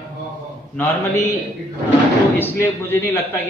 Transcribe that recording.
Normally तो इसलिए मुझे नहीं लगता कि।